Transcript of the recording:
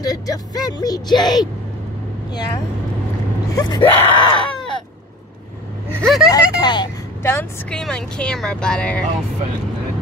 To defend me, Jade. Yeah. Okay. Don't scream on camera, Butter. Offended.